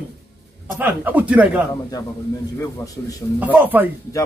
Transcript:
A faami, a ɓuttinay ga. Ama jaabagol, mais je vais voir solution. A fof fayi.